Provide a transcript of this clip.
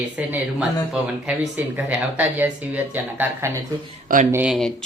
છે ને રૂમાલ પવન ખાવી છે ને ઘરે આવતા રહ્યા છીએ અત્યારના કારખાનેથી અને.